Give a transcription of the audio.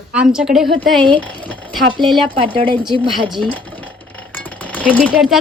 आमच्याकडे होत आहे थापलेल्या पाटोड्यांची भाजी. हे बिटरचा.